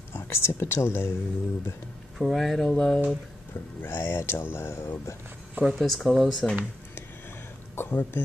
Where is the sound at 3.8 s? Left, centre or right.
Left.